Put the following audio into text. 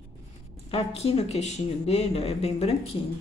Aqui no queixinho dele, ó, é bem branquinho.